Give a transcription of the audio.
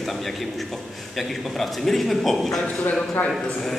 Tam jakiejś poprawce. Mieliśmy powódź. Ale którego kraju?